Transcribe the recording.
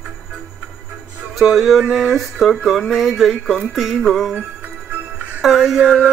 Soy honesto con ella y contigo. A ella la